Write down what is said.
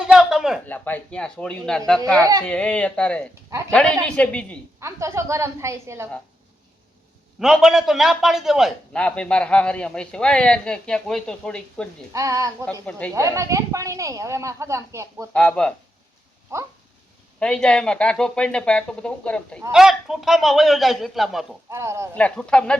જાઓ તમે. એટલે ભાઈ, ક્યાં સોળિયુંના દકાર છે એ અત્યારે. ચડી જશે બીજી. આમ તો શું ગરમ થાય છે લોકો. ન બને તો ના પાડી દેવાય. ના ભાઈ, મારા હાહરિયા છે ભાઈ, યાર ક્યાંક હોય તો થોડી કરજે. હા, ગોતી. હવે પણ થઈ જાય. મારે બેન પાણી નહીં, હવે મારા હગામ ક્યાંક ગોતી. હા, બસ. હો? થઈ જાય એમાં ટાઢો પડીને ભાઈ, આ તો બધું હું ગરમ થઈ જાય. એ ઠૂઠામાં વયો જાય છે એટલામાં તો. અરે અરે અરે. એટલે ઠૂઠામાં.